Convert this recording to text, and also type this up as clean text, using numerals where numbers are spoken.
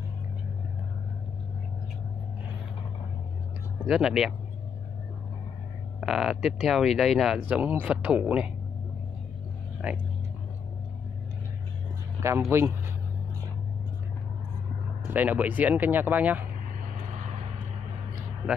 Rất là đẹp. Tiếp theo thì đây là giống Phật thủ này. Đấy. Cam Vinh. Đây là bưởi diễn các nha các bác nhá. Đây.